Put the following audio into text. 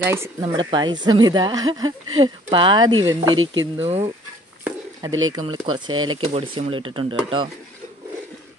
Guys, നമ്മുടെ പായസം ഇതാ പാതി വെന്തിരിക്കുന്നു. അതിലേക്ക് നമ്മൾ കുറച്ച് ഏലക്ക പൊടിച്ച് നമ്മൾ ഇട്ടിട്ടുണ്ട് കേട്ടോ.